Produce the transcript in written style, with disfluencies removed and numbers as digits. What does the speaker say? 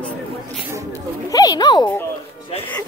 Hey, no.